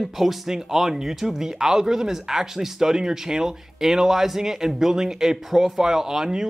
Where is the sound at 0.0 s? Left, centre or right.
Centre.